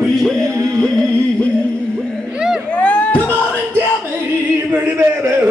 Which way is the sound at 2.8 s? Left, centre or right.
Left.